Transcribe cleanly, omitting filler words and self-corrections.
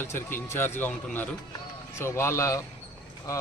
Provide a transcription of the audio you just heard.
కల్చర్కి ఇన్ఛార్జ్గా ఉంటున్నారు. సో వాళ్ళ